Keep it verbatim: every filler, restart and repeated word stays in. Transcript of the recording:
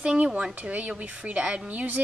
Thing you want to it. You'll be free to add music.